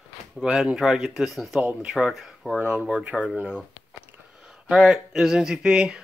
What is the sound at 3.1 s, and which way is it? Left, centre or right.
Speech, centre.